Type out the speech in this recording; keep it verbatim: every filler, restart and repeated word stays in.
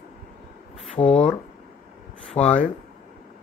Four five.